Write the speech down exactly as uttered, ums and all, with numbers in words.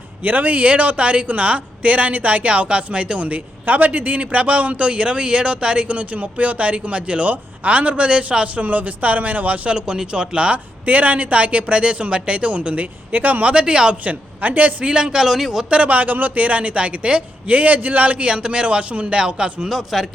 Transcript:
ఇరవై ఏడవ తారీఖున తీరాన్ని తాకే అవకాశం అయితే ఉంది. కాబట్టి దీని ప్రభావంతో ఇరవై ఏడవ తారీఖు నుంచి ముప్పయో తారీఖు మధ్యలో ఆంధ్రప్రదేశ్ రాష్ట్రంలో విస్తారమైన వర్షాలు కొన్ని చోట్ల తీరాన్ని తాకే ప్రదేశం బట్టి అయితే ఉంటుంది. ఇక మొదటి ఆప్షన్ అంటే శ్రీలంకలోని ఉత్తర భాగంలో తీరాన్ని తాకితే ఏ ఏ జిల్లాలకి ఎంత మేర వర్షం ఉండే అవకాశం ఉందో ఒకసారి.